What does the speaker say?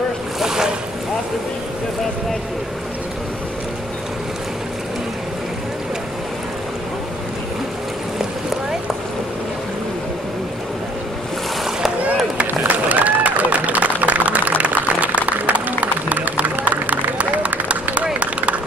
Okay, Austin Beach, just ask nicely.